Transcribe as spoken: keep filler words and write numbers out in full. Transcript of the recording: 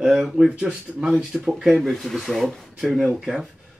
Uh, we've just managed to put Cambridge to the sword, two nil, Kev.